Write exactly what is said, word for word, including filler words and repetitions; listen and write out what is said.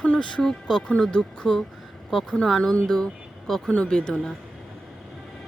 কখনো সুখ, কখনো দুঃখ, কখনো আনন্দ, কখনো বেদনা।